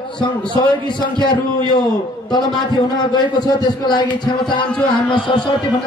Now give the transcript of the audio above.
सहयोगी सङ्ख्याहरू यो तलमाथि हुन गएको छ, त्यसको लागि क्षमा चाहन्छु। हाम्रा सरस्वती।